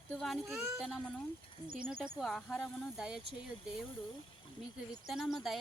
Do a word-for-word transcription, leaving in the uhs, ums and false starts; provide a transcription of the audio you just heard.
విత్తువానికి విత్తనమును, తినుటకు ఆహారమును దయచేయు దేవుడు మీకు విత్తనము దయ.